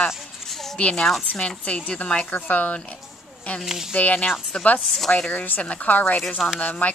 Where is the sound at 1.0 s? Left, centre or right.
Centre.